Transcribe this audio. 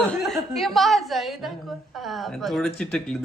हे माझं आहे, दाखव. हा, बघ. थोडं चिटकली.